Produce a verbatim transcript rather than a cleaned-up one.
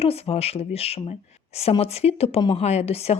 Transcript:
Розважливішими. Самоцвіт допомагає досягнути.